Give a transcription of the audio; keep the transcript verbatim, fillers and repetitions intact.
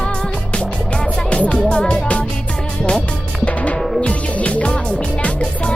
แดดใสส่องฟ้ารอให้เธอ อยู่อยู่ที่เกาะมีน้ำกับแสง